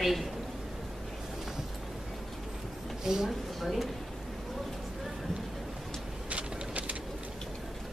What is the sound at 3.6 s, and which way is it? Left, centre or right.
Speech, centre.